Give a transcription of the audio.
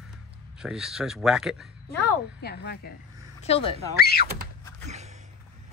Should I just whack it? No. Yeah, whack it. Killed it though.